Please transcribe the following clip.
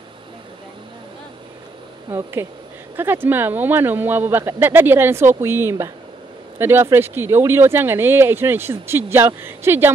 Okay. Kakati maama, omwana omuwa bubaka. Daddy yatandise okuyimba. Daddy wa Fresh Kid, owulira otya nga naye ekitone kijja?